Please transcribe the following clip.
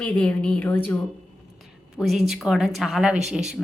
దేవుని ఈరోజు పూజించుకోవడం చాలా విశేషం.